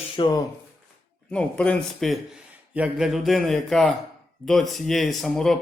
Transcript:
Що, ну, в принципі, як для людини, яка до цієї саморобки.